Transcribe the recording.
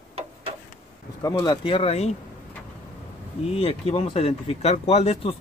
Buscamos la tierra ahí y aquí vamos a identificar cuál de estos